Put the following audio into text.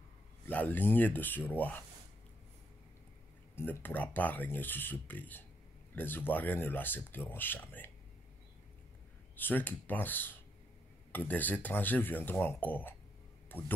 La lignée de ce roi ne pourra pas régner sur ce pays. Les Ivoiriens ne l'accepteront jamais. Ceux qui pensent que des étrangers viendront encore pour